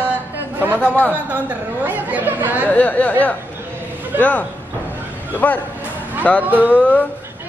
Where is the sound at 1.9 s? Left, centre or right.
Right.